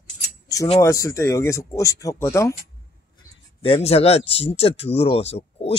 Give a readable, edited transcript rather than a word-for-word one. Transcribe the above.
준호 왔을 때 여기서 꽃이 폈거든. 냄새가 진짜 더러웠어. 꽃.